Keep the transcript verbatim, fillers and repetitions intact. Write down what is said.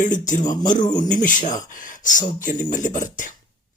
ಹೇಳುತ್ತಿರುವ ಮರು ನಿಮಿಷ ಸೌಖ್ಯ ನಿಮ್ಮಲ್ಲಿ ಬರುತ್ತೆ.